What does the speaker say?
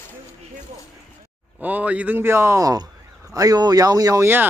이등병. 아유, 야옹야옹이야.